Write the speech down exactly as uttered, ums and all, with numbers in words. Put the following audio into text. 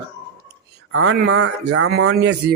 ஆன்மா சாமானிய.